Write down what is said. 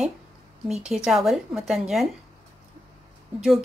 मीठे चावल मतंजन, जो।